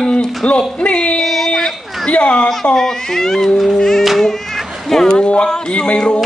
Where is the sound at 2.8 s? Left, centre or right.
Centre.